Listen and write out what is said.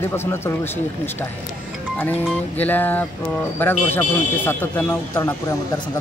आधीपासूनच चळवळीशी एकनिष्ठ आहे आणि गेल्या बऱ्याच वर्षापासून ते सातत्यानं उत्तर नागपूर या मतदारसंघात.